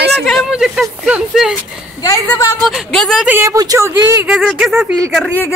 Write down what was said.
लगा है मुझे कसम से। गाइस अब आप गजल से ये पूछोगी गजल कैसा फील कर रही है।